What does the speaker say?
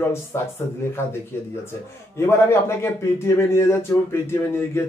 Success লেখা দেখিয়ে দিয়েছে। এবার আমি আপনাকে পেটিএমে নিয়ে যাচ্ছি এবং পেটিএমে নিয়ে গিয়ে